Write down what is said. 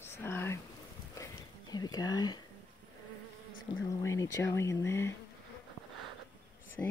So here we go. There's a little weeny joey in there. See?